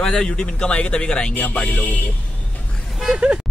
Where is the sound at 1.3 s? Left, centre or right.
Left.